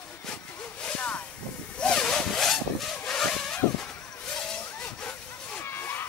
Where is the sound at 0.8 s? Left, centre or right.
Centre.